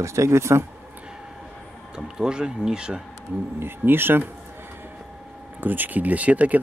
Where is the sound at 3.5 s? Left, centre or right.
Right.